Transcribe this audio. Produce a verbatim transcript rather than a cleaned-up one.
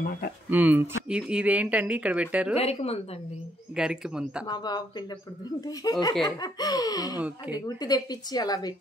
ఇదేంటండి ఇక్కడ పెట్టారు? గరికి ముంతండి. గరికి ముంత. మా బాబు పెళ్ళప్పుడు. Okay okay. ఉట్టి తెప్పించి అలా.